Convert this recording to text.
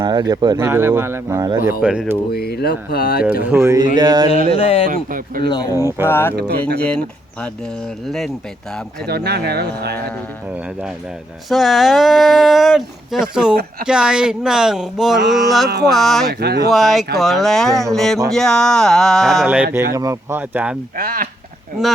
มาแล้วเดี๋ยวเปิดให้ดู มาแล้ว มาแล้วเดี๋ยวเปิดให้ดู คุยแล้วพา เจ้า เจ้า ทุยเดิน เล่นลมพัดเย็นเย็นๆพาเดินเล่นไปตาม ไอตอนนั่งไงแล้วถ่ายอะดูดิ เออให้ได้ได้ได้ แสนจะสุขใจนั่งบนละควาย ควายก็และเล็มหญ้า ชัดอะไรเพลงกำลังเพราะอาจารย์